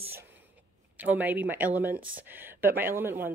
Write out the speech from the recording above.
Or maybe my Elements, but my Element ones